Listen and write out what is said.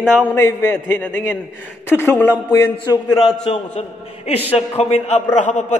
Hung nei ve theina dingin thuthlung lampui an chuktir a, chuongchun Isak khawmin Abraham a